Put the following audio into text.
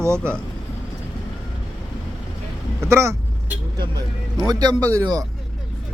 പോക്ക. എത്ര? 150 രൂപ.